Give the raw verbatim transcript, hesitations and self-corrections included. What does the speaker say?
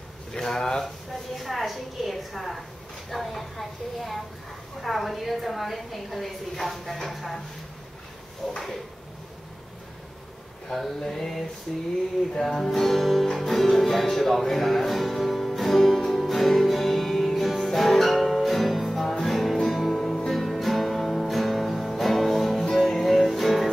สวัสดีครับ สวัสดีค่ะ ชื่อเกดค่ะ สวัสดีค่ะ ชื่อแยมค่ะ ค่ะ วันนี้เราจะมาเล่นเพลงทะเลสีดำกันนะคะ โอเค ทะเลสีดำแยมช่วยร้องด้วยนะ ไม่มีแสงไฟ มองไม่เห็น